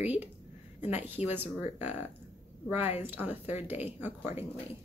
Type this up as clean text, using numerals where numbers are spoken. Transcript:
And that he was raised on the third day accordingly.